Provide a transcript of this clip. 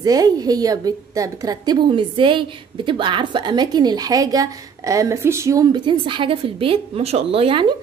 إزاي، هي بترتبهم إزاي، بتبقى عارفة أماكن الحاجة، مفيش يوم بتنسى حاجة في البيت ما شاء الله يعني.